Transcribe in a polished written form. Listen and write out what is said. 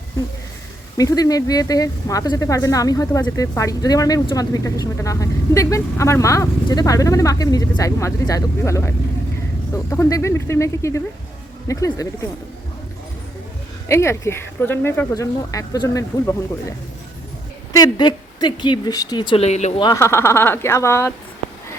মিঠুদির মেয়ের বিয়েতে মা তো যেতে পারবে না, আমি হয়তো বা যেতে পারি, যদি আমার মেয়ের উচ্চ মাধ্যমিকটা সে সময়টা না হয়। দেখবেন আমার মা যেতে পারবে না, মানে মাকে আমি নিয়ে যেতে চাইবো, মা যদি যায় তো খুবই ভালো হয়। তো তখন দেখবেন মিঠুদির মেয়েকে কী দেবে, নেকলেস দেবে রীতিমতো। এই আর কি, প্রজন্মের পর প্রজন্ম এক প্রজন্মের ভুল বহন করে যায়। দেখতে দেখতে কি বৃষ্টি চলে এলো, আহা কে বাত।